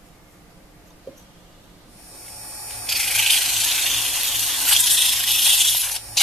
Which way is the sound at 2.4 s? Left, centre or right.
Centre.